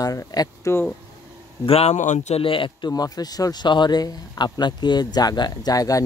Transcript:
একটু গ্রাম অঞ্চলে, একটু মফস্বল শহরে আপনাকে জায়গা।